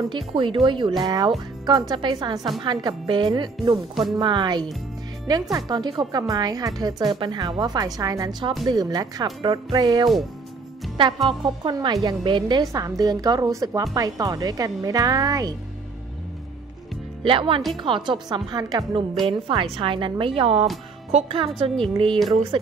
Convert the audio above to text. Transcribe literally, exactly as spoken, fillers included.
ที่คุยด้วยอยู่แล้วก่อนจะไปสานสัมพันธ์กับเบนซ์หนุ่มคนใหม่ เนื่องจากตอนที่คบกับไม้ค่ะเธอเจอปัญหาว่าฝ่ายชายนั้นชอบดื่มและขับรถเร็ว แต่พอคบคนใหม่อย่างเบนซ์ได้สามเดือนก็รู้สึกว่าไปต่อด้วยกันไม่ได้ และวันที่ขอจบสัมพันธ์กับหนุ่มเบนซ์ฝ่ายชายนั้นไม่ยอมคุกคามจนหญิงลีรู้สึก